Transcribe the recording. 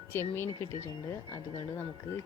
ചെമ്മീൻ കിട്ടിയിട്ടുണ്ട്. അതുകൊണ്ട് നമുക്ക്